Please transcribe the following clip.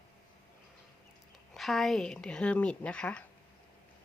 ไพ่ The Hermit นะคะ